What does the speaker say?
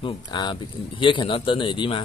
No, here cannot turn already 嘛。